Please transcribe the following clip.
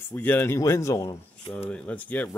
we get any wins on them. So let's get